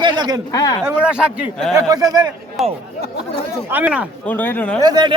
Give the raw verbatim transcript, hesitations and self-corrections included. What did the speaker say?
এই দেখেন, এগুলা সাক্ষী। এ কইছে যে আমি না। কোনটা এটা না? এই যে।